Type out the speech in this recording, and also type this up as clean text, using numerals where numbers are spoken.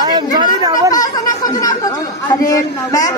अरे मैम।